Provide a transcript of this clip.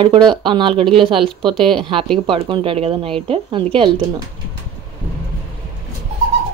వాడు కూడా ఆ 4 అడుగులు అలసిపోతే హ్యాపీగా పడుకుంటాడు కదా నైట్, అందుకే వెళ్తున్నాం.